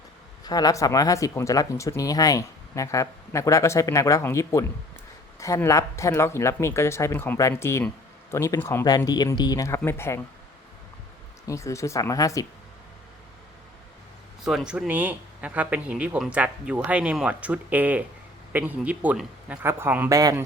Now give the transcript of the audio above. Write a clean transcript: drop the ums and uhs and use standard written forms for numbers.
ค่ารับ 350 ผมจะรับหินชุดนี้ให้นะครับนากุระก็ใช้เป็นนากุระของญี่ปุ่น แท่นรับแท่นล็อกหินลับมีดก็จะใช้เป็นของแบรนด์จีน ตัวนี้เป็นของแบรนด์ DMD นะครับ ไม่แพง นี่คือชุด 350 ส่วนชุดนี้นะครับเป็นหินที่ผมจัดอยู่ให้ในหมวดชุด A เป็นหินญี่ปุ่นนะครับของแบรนด์